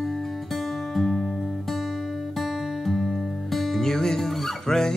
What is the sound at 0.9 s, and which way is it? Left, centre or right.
Music, centre.